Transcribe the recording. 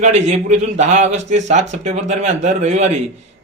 गाडी जयपूर येथून 10 ऑगस्ट ते 7 सप्टेंबर दरम्यान दर रविवारी.